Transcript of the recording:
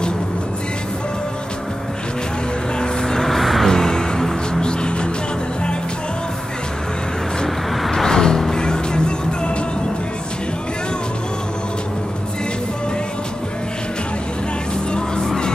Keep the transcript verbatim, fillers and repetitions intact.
Beautiful, how you lie so still. Another life fulfilled. Beautiful girl, beautiful, how you lie so still.